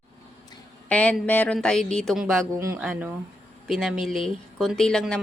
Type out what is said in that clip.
And meron tayo ditong bagong ano, pinamili. Konti lang naman.